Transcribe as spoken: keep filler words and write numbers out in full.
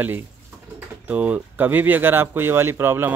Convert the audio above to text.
तो कभी भी अगर आपको ये वाली प्रॉब्लम।